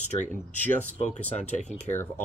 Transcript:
Straight and just focus on taking care of all.